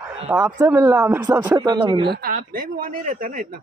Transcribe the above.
आपसे मिलना, हमें सबसे तो ना मिलना। आप नहीं, वहाँ नहीं रहता ना इतना।